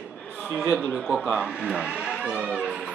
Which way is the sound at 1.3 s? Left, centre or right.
Centre.